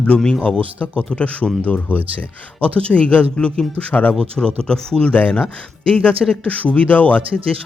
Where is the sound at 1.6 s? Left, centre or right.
Left.